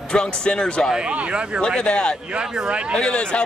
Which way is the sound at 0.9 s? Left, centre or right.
Right.